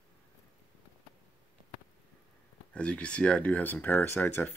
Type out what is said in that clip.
As you can see, I do have some parasites. I